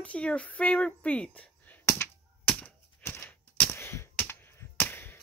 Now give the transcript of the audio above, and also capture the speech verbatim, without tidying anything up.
To your favorite beat.